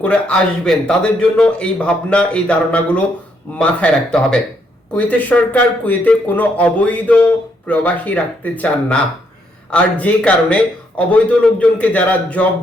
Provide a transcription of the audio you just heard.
করে আসবেন তাদের জন্য এই ভাবনা, এই ধারণাগুলো মাথায় রাখতে হবে। কুয়েতের সরকার কুয়েতে কোনো অবৈধ প্রবাসী রাখতে চান না, আর যে কারণে অবৈধ লোকজনকে যারা জব